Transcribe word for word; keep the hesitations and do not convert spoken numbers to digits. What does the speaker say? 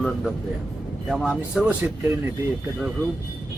धरतोय. त्यामुळे आम्ही सर्व शेतकरी नेते एकत्र होऊ.